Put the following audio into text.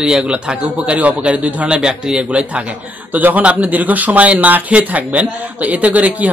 ব্যাকটেরিয়াগুলো থাকে, উপকারী অপকারী দুই ধরনের ব্যাকটেরিয়াগুলোই থাকে। তো যখন আপনি দীর্ঘ সময় না খেয়ে থাকবেন, তো এতে করে কি